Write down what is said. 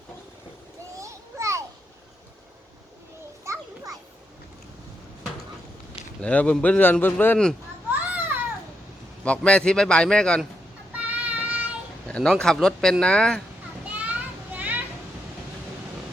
แล้วบึ้นบึ้นก่อนบึ้นบึ้น บอกแม่สิ bye bye แม่ก่อน น้องขับรถเป็นนะ